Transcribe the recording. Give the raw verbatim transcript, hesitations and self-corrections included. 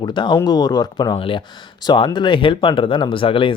கொடுத்தா அவங்க ஒரு ஒர்க் பண்ணுவாங்க இல்லையா? ஸோ அதில் ஹெல்ப் பண்ணுறது தான் நம்ம சகலை.